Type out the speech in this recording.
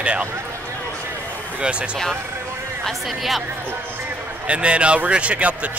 Now, you're going to say something? Yeah. I said yep. Cool. And then we're going to check out the